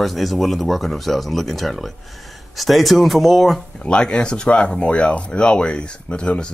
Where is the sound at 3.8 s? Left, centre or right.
Centre.